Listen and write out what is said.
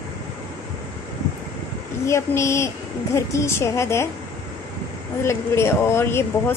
ये अपने घर की शहद है, मतलब और ये बहुत।